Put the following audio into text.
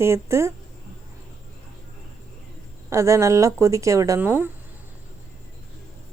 சேர்த்து அதை நல்லா கொதிக்க விடணும்.